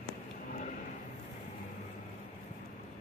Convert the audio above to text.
(no speech)